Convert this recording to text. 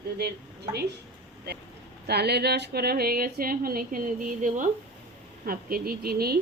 দুধের জিনিস। তালের রস করা হয়ে গেছে, এখন এখানে দিয়ে দেব হাফ কেজি চিনি।